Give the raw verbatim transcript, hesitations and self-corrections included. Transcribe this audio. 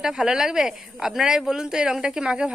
ভালো লাগবে? আপনারাই বলুন তো, এই রংটা কি মাকে?